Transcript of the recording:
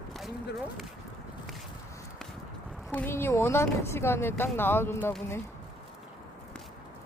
안 힘들어? 본인이 원하는 시간에 딱 나와줬나 보네.